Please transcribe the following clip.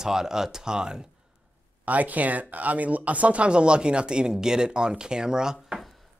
Todd a ton. I can't, I mean, sometimes I'm lucky enough to even get it on camera.